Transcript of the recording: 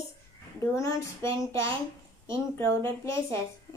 Do not spend time in crowded places.